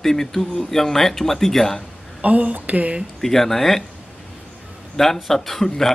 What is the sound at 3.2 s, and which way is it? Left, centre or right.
Speech, centre.